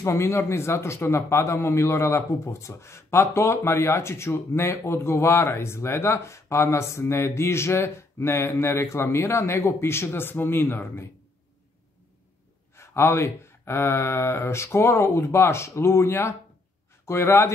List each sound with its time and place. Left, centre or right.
0.0 s a man's voice: left
12.7 s a man's voice: left